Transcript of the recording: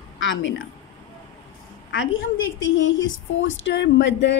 Amina. आगे हम देखते हैं his foster mother.